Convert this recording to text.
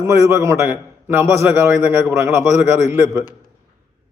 மாதிரி எதிர்பார்க்க மாட்டாங்க. நான் அம்பாசிடர் கார் வாங்கி தான் கேட்க போகிறாங்க. அம்பாசிடர் கார் இல்லை இப்போ.